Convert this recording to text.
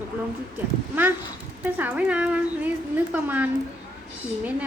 ตกลงขี้เกียจมาไปสระว่ายน้ำมานี่ลึกประมาณ กี่เมตรเนี่ย